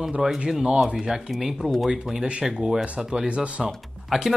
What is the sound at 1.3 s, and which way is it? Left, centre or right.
Speech, centre.